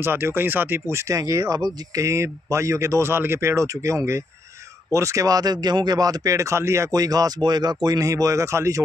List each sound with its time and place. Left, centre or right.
0.0 s speech: right
1.0 s speech: right
6.9 s speech: right
8.0 s speech: right